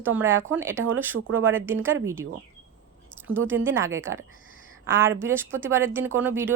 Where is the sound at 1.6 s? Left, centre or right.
Centre.